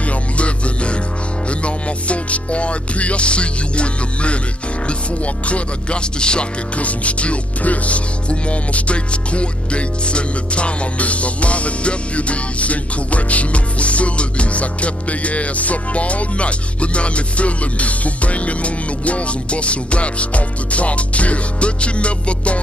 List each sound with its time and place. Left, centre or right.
0.0 s music: left
4.8 s speech: left
6.8 s music: left